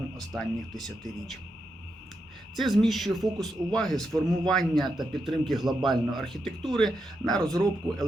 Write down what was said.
Останніх десятиріч. Це зміщує фокус уваги з формування та підтримки глобальної архітектури на розробку.